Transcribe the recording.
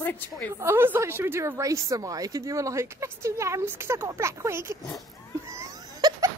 My choice. I was like, should we do a racer mic? And you were like, let's do yams because I've got a black wig.